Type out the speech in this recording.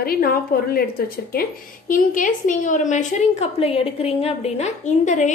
மாதிரி நான் பொருள் எடுத்து வச்சுருக்கேன். இன்கேஸ் நீங்கள் ஒரு மெஷரிங் கப்பில் எடுக்கிறீங்க அப்படின்னா இந்த